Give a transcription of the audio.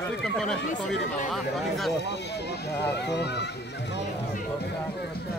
Slikam to nešto što vidimo, a?